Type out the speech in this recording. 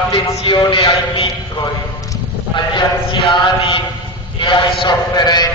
Attenzione ai piccoli, agli anziani e ai sofferenti.